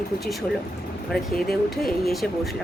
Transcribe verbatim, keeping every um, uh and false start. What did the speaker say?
পঁচিশ হলো। এবারে খেয়ে দিয়ে উঠে এই এসে বসলাম।